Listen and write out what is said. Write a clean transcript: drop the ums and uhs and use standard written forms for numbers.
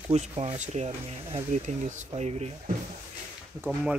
कुछ 5 रियाल में है। Everything is 5 riyal. मुकम्मल।